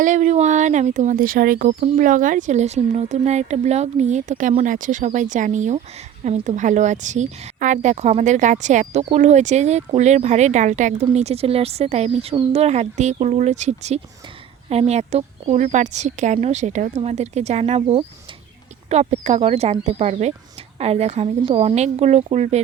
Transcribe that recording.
Hello everyone, আমি তোমাদের শহরে গোপন ব্লগার, চলে আসলাম নতুন আর একটা ব্লগ নিয়ে। তো কেমন আছো সবাই জানিও, আমি তো ভালো আছি। আর দেখো আমাদের গাছে এত কুল হয়েছে যে কুলের ভারে ডালটা একদম নিচে চলে আসছে, তাই আমি সুন্দর হাত দিয়ে কুলগুলো ছিঁড়ছি। আর আমি এত কুল পারছি কেন সেটাও তোমাদেরকে জানাবো, একটু অপেক্ষা করো জানতে পারবে। আর দেখো আমি কিন্তু অনেকগুলো কুল।